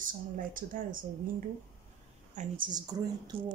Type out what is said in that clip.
Sunlight. So that is a window and it is growing toward.